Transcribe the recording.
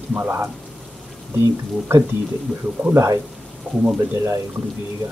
Ma lahan. Deynka wuu ka diiday, wuxuu ku dhahay, "Kuma bedelayo gurigeyga."